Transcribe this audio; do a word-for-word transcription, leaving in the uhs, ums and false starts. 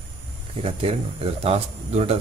ඒකත් තේරෙනවද? ඒතර තවත් දුරට.